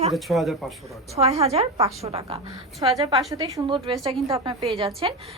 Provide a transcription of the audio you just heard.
এটা 6500 টাকা। 6500 টাকা। 6500-তেই সুন্দর ড্রেসটা কিন্তু আপনার পেয়ে যাচ্ছেন।